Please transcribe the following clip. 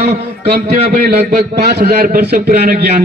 कम्तीमा पनि लगभग 5000 वर्ष पुरानो ज्ञान।